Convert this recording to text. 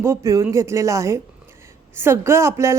पिळून घेतलेला आहे. सगळं आपल्याला.